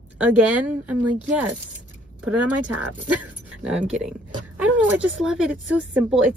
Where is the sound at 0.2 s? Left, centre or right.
Centre.